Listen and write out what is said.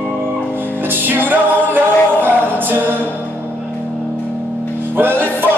That you don't know how to do. Well, if